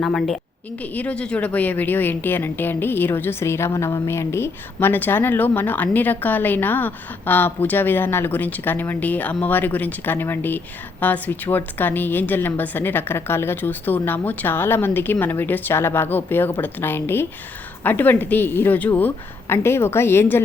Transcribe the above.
ఉన్నామండి. ఇంకా ఈరోజు చూడబోయే వీడియో ఏంటి అని అంటే అండి, ఈరోజు శ్రీరామనవమి అండి. మన ఛానల్లో మనం అన్ని రకాలైన పూజా విధానాల గురించి కానివ్వండి, అమ్మవారి గురించి కానివ్వండి, స్విచ్ వర్డ్స్ కానీ, ఏంజల్ నెంబర్స్ అని రకరకాలుగా చూస్తూ ఉన్నాము. చాలామందికి మన వీడియోస్ చాలా బాగా ఉపయోగపడుతున్నాయండి. అటువంటిది ఈరోజు అంటే ఒక ఏంజల్